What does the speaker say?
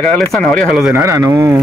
Darle zanahorias a los de Nara, no.